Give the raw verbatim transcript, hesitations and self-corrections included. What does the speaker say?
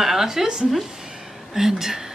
My eyelashes. Mm-hmm. And.